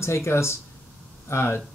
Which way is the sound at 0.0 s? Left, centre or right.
Left.